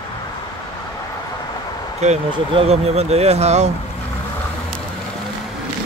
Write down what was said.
Okej, może drogą nie będę jechał.